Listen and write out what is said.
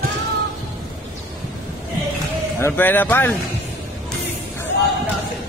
Ano pwede, pal?